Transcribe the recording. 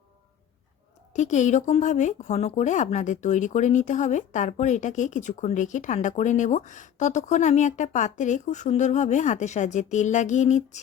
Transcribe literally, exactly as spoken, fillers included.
ঠিক এই রকমভাবে ঘন করে আপনাদের তৈরি করে নিতে হবে। তারপর এটাকে কিছুক্ষণ রেখে ঠান্ডা করে নেব। ততক্ষণ আমি একটা পাত্রে খুব সুন্দরভাবে হাতের সাহায্যে তেল লাগিয়ে নিচ্ছি।